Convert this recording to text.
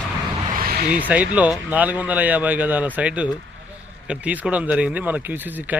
ఈ సైట్లో 450 గజాల సైటు ఇక్కడ తీసుకోవడం జరిగింది. మన క్యూసీసీ.